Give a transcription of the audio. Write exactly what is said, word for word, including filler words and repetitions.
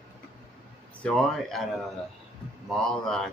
Store at a mall that I